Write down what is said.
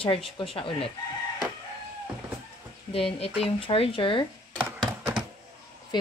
Charge ko siya ulit. Then, ito yung charger.